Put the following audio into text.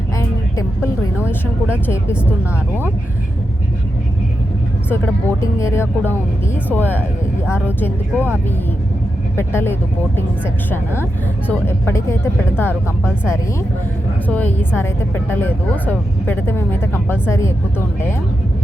And temple renovation కూడా చేపిస్తున్నారు. So ఇక్కడ బోటింగ్ ఏరియా కూడా ఉంది. సో ఆ రోజు ఎందుకో అవి పెట్టలేదు boating section. So ఎప్పటికైతే పెడతారు కంపల్సరీ. సో ఈసారి అయితే పెట్టలేదు. సో పెడితే మేమైతే కంపల్సరీ ఎక్కుతుండే.